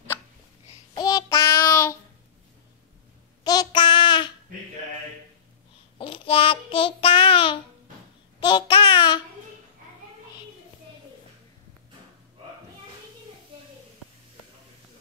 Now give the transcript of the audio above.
PK.